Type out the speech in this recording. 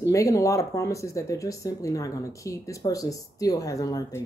Making a lot of promises that they're just simply not going to keep. This person still hasn't learned their